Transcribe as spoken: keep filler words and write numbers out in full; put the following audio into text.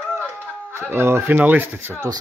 Uh, finalistica, to.